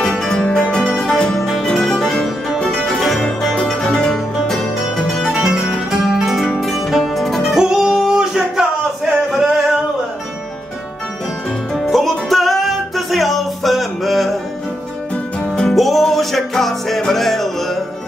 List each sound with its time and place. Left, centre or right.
0.3 s music: centre
5.3 s music: centre
7.4 s music: centre
11.7 s music: centre
15.4 s music: centre
15.7 s music: centre